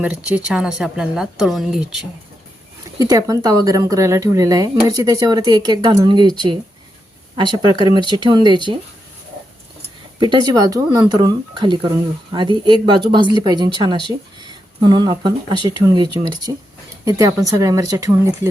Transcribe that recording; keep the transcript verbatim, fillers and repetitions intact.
मिरची छान असे आपल्याला तळून घ्यायची. इथे आपण तवा गरम करायला ठेवलेला आहे. मिरची त्याच्यावरती एक एक घालून घ्यायची. अशा प्रकारे मिरची ठेवून द्यायची. पिठाची बाजू नंतरून खाली करून घेऊ. आधी एक बाजू भाजली पाहिजे छान अशी, म्हणून आपण अशी ठेवून घ्यायची मिरची. इथे आपण सगळ्या मिरच्या ठेवून घेतलेल्या.